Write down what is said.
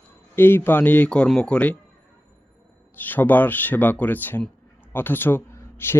এই পা নিয়েই কর্ম করে সবার সেবা করেছেন। অথচ সে।